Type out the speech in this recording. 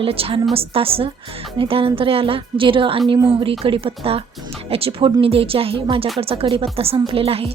छान मस्त असं. आणि त्यानंतर याला जिरं आणि मोहरी, कढीपत्ता याची फोडणी द्यायची आहे. माझ्याकडचा कढीपत्ता संपलेला आहे.